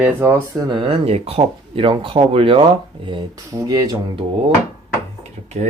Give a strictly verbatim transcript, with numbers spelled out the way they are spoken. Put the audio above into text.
에서 쓰는 예, 컵, 이런 컵을요, 예, 두 개 정도 예, 이렇게.